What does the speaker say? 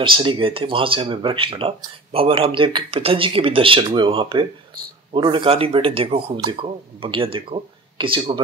Nursery गए थे, वहाँ से हमें वृक्ष मिला। बाबा रामदेव के पिताजी के भी दर्शन हुए वहाँ पे। उन्होंने कहा नहीं बेटे देखो, खूब देखो, बगिया देखो, किसी को।